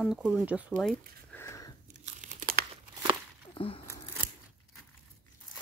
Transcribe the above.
Olunca sulayın.